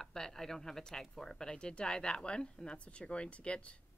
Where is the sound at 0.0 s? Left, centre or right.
Centre.